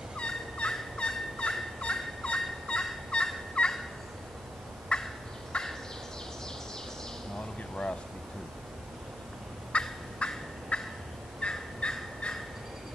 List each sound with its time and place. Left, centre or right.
0.2 s fowl: left
4.9 s fowl: left
5.5 s turkey: left
9.7 s fowl: left